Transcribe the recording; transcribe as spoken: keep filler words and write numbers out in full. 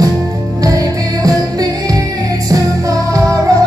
Maybe we'll meet tomorrow.